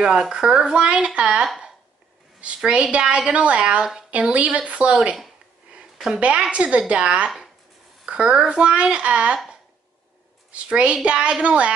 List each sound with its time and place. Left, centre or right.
0.3 s a woman's voice: centre; by 5.1 s right
6.1 s speech: right
10.5 s a woman's voice: right